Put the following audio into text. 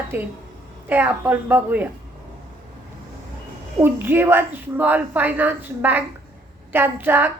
ते आपण बघूया. उज्जीवन small finance bank त्यांचा.